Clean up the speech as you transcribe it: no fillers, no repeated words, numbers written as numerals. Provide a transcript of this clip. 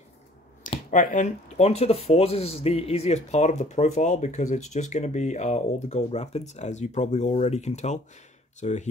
All right, and onto the fours. This is the easiest part of the profile because it's just going to be all the gold rapids, as you probably already can tell. So